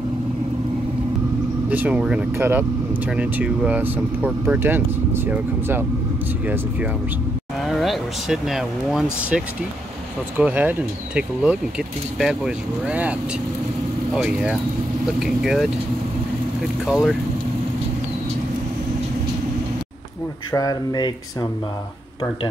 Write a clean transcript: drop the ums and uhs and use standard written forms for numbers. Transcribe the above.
This one we're going to cut up and turn into some pork burnt ends. See how it comes out. See you guys in a few hours. All right, we're sitting at 160. So let's go ahead and take a look and get these bad boys wrapped. Oh yeah, looking good. Good color. I'm going to try to make some burnt